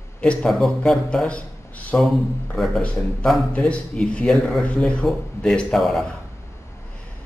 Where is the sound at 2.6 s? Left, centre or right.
Centre.